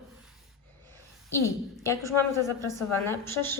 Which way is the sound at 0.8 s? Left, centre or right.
Centre.